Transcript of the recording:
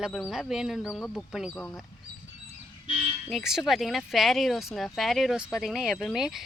அவைலபிளுங்க. வேணுன்றவங்க புக் பண்ணிக்கோங்க. நெக்ஸ்ட்டு பார்த்தீங்கன்னா ஃபேரி ரோஸுங்க. ஃபேரி ரோஸ் பார்த்தீங்கன்னா எப்பவுமே